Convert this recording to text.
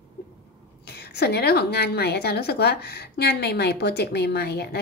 ส่วนในเรื่องของงานใหม่อาจารย์รู้สึกว่างานใหม่ๆโปรเจกต์ใหม่ๆนะ